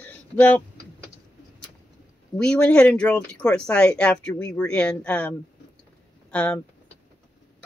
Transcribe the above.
Well, we went ahead and drove to Quartzsite after we were in